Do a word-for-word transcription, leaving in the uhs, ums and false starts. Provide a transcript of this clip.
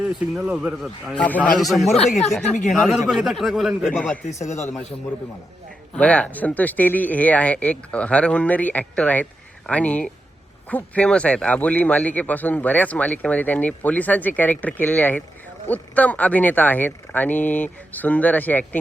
सिग्नलला उभे राहतात आणि हा, पण माझे शंभर रुपये घेतले ते मी घेणार. दहा रुपये घेतात ट्रकवाल्यांकडे. बाबा, ते सगळं जाऊ दे, माझे शंभर रुपये मला. बघा, संतोष तेली हे आहे एक हरहुन्नरी ॲक्टर आहेत आणि खूप फेमस आहेत. अबोली मालिकेपासून बऱ्याच मालिकेमध्ये त्यांनी पोलिसांचे कॅरेक्टर केलेले आहेत. उत्तम अभिनेता आहेत आणि सुंदर अशी ॲक्टिंग.